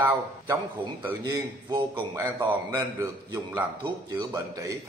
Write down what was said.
Chống khuẩn tự nhiên, vô cùng an toàn nên được dùng làm thuốc chữa bệnh trĩ.